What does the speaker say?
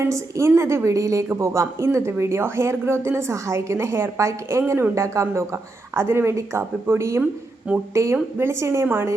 Friends, ഇന്നത്തെ വീഡിയോയിലേക്ക് പോകാം. ഇന്നത്തെ വീഡിയോ ഹെയർ ഗ്രോത്തിന് സഹായിക്കുന്ന ഹെയർ പാക്ക് എങ്ങനെ ഉണ്ടാക്കാം നോക്കാം. അതിനുവേണ്ടി കാപ്പിപ്പൊടിയും മുട്ടയും വെളിച്ചെണ്ണയുമാണ്.